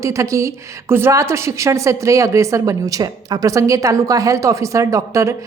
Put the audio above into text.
થકી ગુજરાત શિક્ષણ ક્ષેત્રે અગ્રેસર બન્યું છે. આ પ્રસંગે તાલુકા health officer doctor.